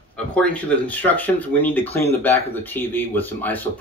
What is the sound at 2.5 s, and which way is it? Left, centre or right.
Speech, centre.